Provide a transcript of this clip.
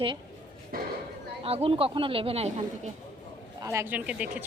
আগুন কখনো লেবে না এখান থেকে। আর একজনকে দেখে।